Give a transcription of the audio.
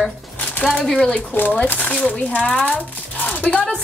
That would be really cool. Let's see what we have. We got a